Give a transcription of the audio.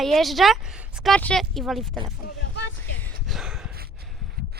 Jeżdża, skacze i wali w telefon. Dobra, patrzcie.